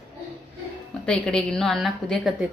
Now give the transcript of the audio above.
ಮತ್ತು ಈ ಕಡೆಗೆ ಇನ್ನೂ ಅನ್ನ ಕುದಿಯಕತ್ತೈತಿ.